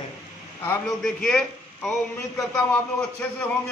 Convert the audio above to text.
आप लोग देखिए और उम्मीद करता हूँ आप लोग अच्छे से होंगे।